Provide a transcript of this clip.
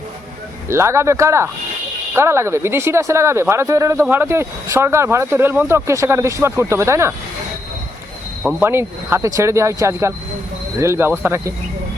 লাগাবে কারা? কারা লাগাবে? বিদেশিরা এসে লাগাবে। ভারতীয় রেলে তো ভারতীয় সরকার, ভারতীয় রেল মন্ত্রককে সেখানে দৃষ্টিপাত করতে হবে, তাই না? কোম্পানির হাতে ছেড়ে দেওয়া হয়েছে আজকাল রেল ব্যবস্থাটাকে।